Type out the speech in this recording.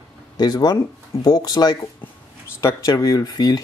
There is one box like structure we will feel.